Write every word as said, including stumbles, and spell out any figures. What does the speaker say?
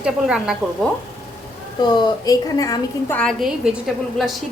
Vegetable রান্না করব। তো এইখানে আমি কিন্তু আগেই ভেজিটেবলগুলো সিদ্ধ।